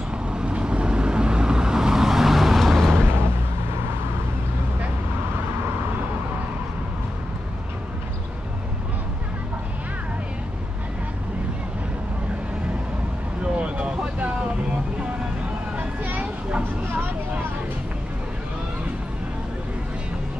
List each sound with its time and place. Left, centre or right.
0.3 s vehicle: right; by 3.0 s centre
3.0 s vehicle: right
13.4 s vehicle: right
15.7 s vehicle: right
16.2 s a sound: right